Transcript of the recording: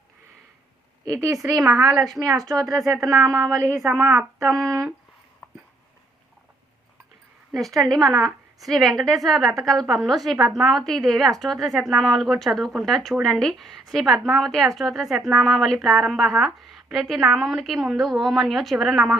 ఇది శ్రీ మహాలక్ష్మి అష్టోత్తర శతనామావళి సమాప్తం. నెక్స్ట్ అండి, మన శ్రీ వెంకటేశ్వర వ్రతకల్పంలో శ్రీ పద్మావతి దేవి అష్టోత్తర శతనామావళి కూడా చదువుకుంటారు చూడండి. శ్రీ పద్మావతి అష్టోత్తర శతనామావళి ప్రారంభ. ప్రతి నామమునికి ముందు ఓమన్యో, చివర నమః.